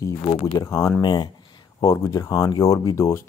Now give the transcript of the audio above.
वो गुजर खान में है और गुजर खान के और भी दोस्त।